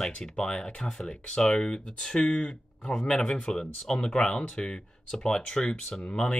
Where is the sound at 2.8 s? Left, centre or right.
Centre.